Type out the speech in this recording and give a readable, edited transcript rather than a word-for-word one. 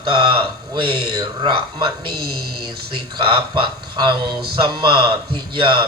ตา เวระมะณี สิกขาปะทัง สมาธิยา